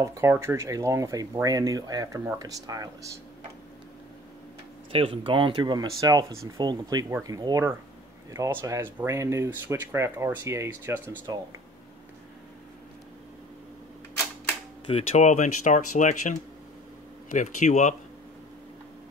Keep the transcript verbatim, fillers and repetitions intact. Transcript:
Cartridge along with a brand new aftermarket stylus. The table's been gone through by myself. It's in full and complete working order. It also has brand new Switchcraft R C As just installed. Through the twelve inch start selection, we have Q up,